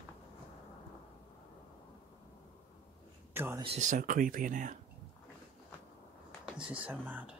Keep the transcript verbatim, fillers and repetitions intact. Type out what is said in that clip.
God, this is so creepy in here. This is so mad.